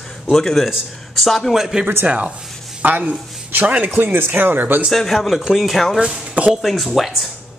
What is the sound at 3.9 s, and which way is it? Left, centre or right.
Speech, right.